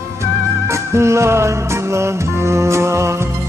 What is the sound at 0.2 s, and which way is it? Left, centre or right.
Music, right.